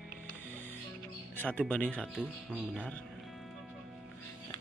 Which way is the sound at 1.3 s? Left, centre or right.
Centre.